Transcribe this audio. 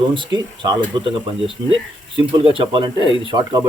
స్టోన్స్కి చాలా అద్భుతంగా పనిచేస్తుంది. సింపుల్గా చెప్పాలంటే ఇది షార్ట్ కాబట్టి.